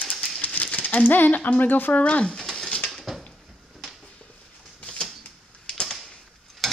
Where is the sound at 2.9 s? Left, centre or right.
Centre.